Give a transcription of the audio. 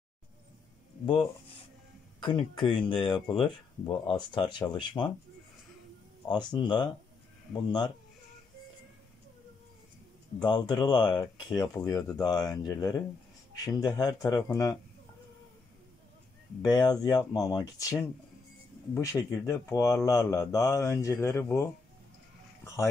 Bu Kınık köyünde yapılır bu astar çalışma. Aslında bunlar daldırılarak yapılıyordu daha önceleri. Şimdi her tarafını beyaz yapmamak için bu şekilde puarlarla, daha önceleri bu.